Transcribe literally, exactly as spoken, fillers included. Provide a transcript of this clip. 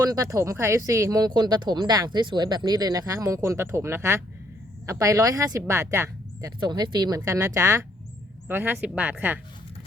คลปฐมค่ะ FC มงคลปฐมด่างสวยๆแบบนี้เลยนะคะ มงคลปฐมนะคะ เอาไปร้อยห้าสิบบาทจ้ะจัดส่งให้ฟรีเหมือนกันนะจ๊ะ ร้อยห้าสิบบาทค่ะ